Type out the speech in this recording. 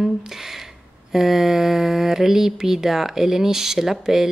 Relipida e lenisce la pelle.